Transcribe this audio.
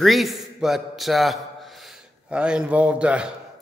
Grief, but I involved a